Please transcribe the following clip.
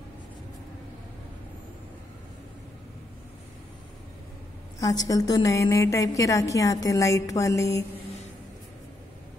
आजकल तो नए नए टाइप के राखी आते हैं, लाइट वाले।